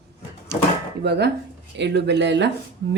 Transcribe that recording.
ಇವಾಗ ಎಳ್ಳು ಬೆಲ್ಲ ಎಲ್ಲ.